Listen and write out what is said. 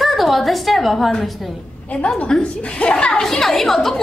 カード渡しちゃえば、ファンの人に。え、何の話？ひな今どこ？